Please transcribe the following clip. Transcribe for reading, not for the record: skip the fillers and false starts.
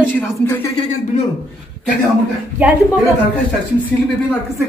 Bir şey lazım. Gel gel gel gel, biliyorum. Gel Yağmur gel. Geldim baba. Evet arkadaşlar, şimdi sihirli bebeğin arkasına.